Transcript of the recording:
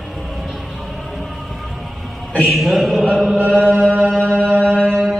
أشهد أن لا.